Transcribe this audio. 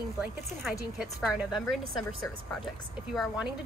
Blankets and hygiene kits for our November and December service projects. If you are wanting to